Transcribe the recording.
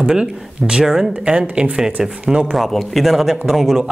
قبل gerund and infinitive، no problem. إذا غادي نقدروا نقولوا.